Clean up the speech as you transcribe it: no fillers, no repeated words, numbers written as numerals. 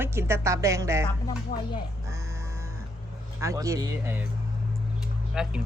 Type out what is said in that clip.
ไม่กินแต่ตับแดงแดง ตับมันน้ำพลอยใหญ่ เอากิน ปกติไอ้ ถ้ากิน